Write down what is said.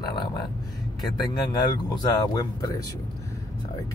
Nada más que tengan algo, o sea, a buen precio. ¿Sabes?